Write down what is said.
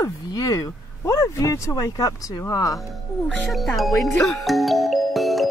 A view. What a view to wake up to, huh? Oh, shut that window.